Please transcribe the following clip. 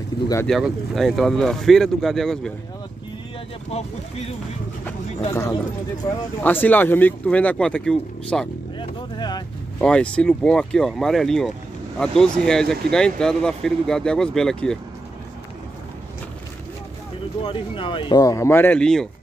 Aqui do Gado de Águas, a entrada da Feira do Gado de Águas Belas. A silagem, amigo, tu vende a quanto aqui o saco? É R$ 12. Ó, esse silo bom aqui, ó, amarelinho, ó. A R$ 12 aqui na entrada da Feira do Gado de Águas Belas aqui, ó. Silo do original aí. Ó, amarelinho.